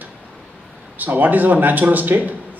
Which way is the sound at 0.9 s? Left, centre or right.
Right.